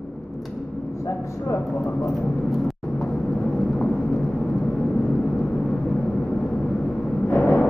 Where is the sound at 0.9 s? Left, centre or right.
Left.